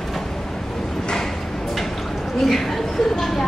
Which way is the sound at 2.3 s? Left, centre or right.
Centre.